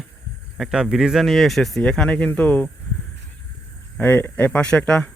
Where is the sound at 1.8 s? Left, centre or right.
Centre.